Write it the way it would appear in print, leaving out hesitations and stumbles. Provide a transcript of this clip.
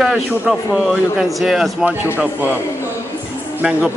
A shoot of, you can say a small shoot of mango.